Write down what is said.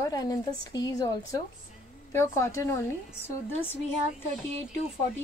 And in the sleeves also, pure cotton only. So this we have 38 to 40.